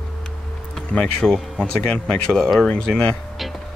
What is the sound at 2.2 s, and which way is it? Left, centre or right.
Speech, centre.